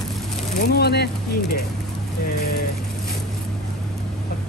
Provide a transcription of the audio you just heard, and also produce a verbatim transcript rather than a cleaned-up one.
物はね、いいんで、えー、買っ